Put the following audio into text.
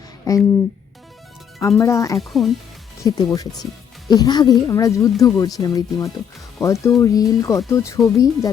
And আমরা এখন খেতে বসেছি। এর আগে আমরা যুদ্ধ করছিলাম রীতিমতো, কত রিল কত ছবি।